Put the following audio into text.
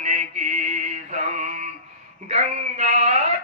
की सम। गंगा।